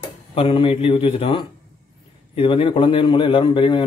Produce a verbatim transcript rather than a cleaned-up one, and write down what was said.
பாருங்கள், நம்ம இட்லி ஊற்றி வச்சுட்டோம். இது பார்த்திங்கன்னா குழந்தைகள் மூலம் எல்லோரும் பெரியவங்க.